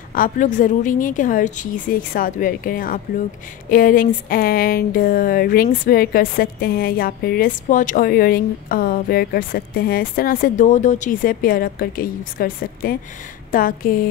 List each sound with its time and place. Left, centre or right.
0.1 s speech: left